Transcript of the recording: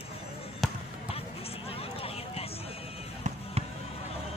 Aku segera melahirkan.